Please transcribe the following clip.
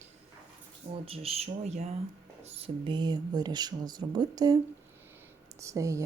Отже, що я собі вирішила зробити? Це я.